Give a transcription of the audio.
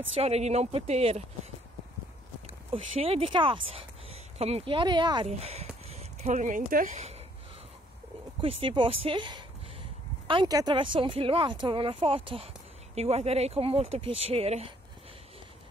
Di non poter uscire di casa, cambiare aria, probabilmente questi posti, anche attraverso un filmato, una foto, li guarderei con molto piacere.